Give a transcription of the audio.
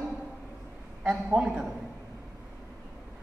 And qualitative.